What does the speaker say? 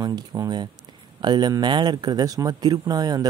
வாங்கிக்கோங்க. அதில் மேலே இருக்கிறத சும்மா திருப்புனாவே வந்துடும்.